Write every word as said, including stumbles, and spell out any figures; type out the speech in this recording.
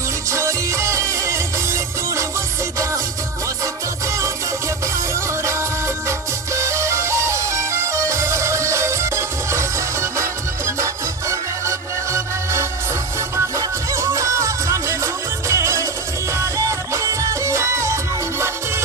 छोरी रे दिल कौन बसदा वसता ते।